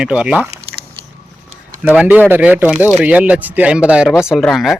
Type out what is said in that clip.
வரலாம். இந்த வண்டியோட ரேட் வந்து ஒரு 7,50,000 ரூபாய் சொல்கிறாங்க.